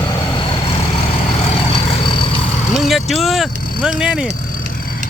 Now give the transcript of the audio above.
มึงอย่าจื้อ มึงแน่นี่